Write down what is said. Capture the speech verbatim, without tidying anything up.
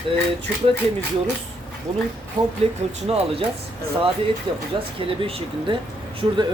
E, çupra temizliyoruz. Bunun komple kılçığını alacağız. Evet. Sade et yapacağız. Kelebek şeklinde. Şurada.